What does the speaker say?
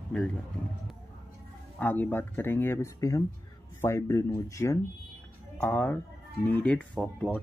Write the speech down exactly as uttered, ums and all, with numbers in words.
मिल जाती हैं। आगे बात करेंगे अब इस पे हम, fibrinogen are needed for clot.